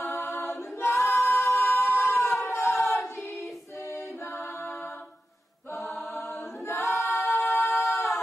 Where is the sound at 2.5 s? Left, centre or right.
Left.